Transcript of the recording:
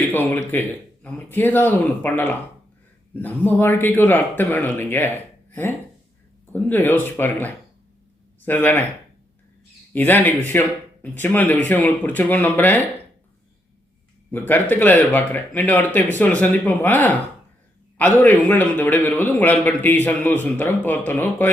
இருக்கவங்களுக்கு நம்ம ஏதாவது ஒன்று பண்ணலாம். நம்ம வாழ்க்கைக்கு ஒரு அர்த்தம் வேணும் இல்லைங்க. கொஞ்சம் யோசிச்சு பாருங்களேன், சரிதானே? இதுதான் இன்றைக்கி விஷயம். நிச்சயமாக இந்த விஷயம் உங்களுக்கு பிடிச்சிருக்கும்னு நம்புகிறேன். உங்கள் கருத்துக்களை எதிர்பார்க்குறேன். மீண்டும் அடுத்த எபிசோடில் சந்திப்போமா? அதுவரை உங்களிடம் விடைபெறுவது உங்கள் அன்பன் டி. சண்முக சுந்தரம், போத்தனூர்.